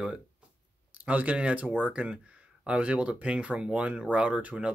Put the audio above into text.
I was getting that to work, and I was able to ping from one router to another.